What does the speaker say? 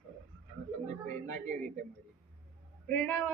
અને તમને પ્રેરણા કેવી રીતે મળી? પ્રેરણા.